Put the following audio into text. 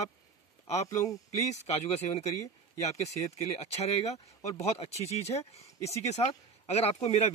आप लोग प्लीज़ काजू का सेवन करिए, ये आपके सेहत के लिए अच्छा रहेगा और बहुत अच्छी चीज़ है। इसी के साथ अगर आपको मेरा